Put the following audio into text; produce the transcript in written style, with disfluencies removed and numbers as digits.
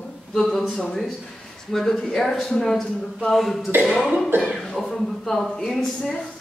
Dat dat zo is. Maar dat hij ergens vanuit een bepaalde droom of een bepaald inzicht.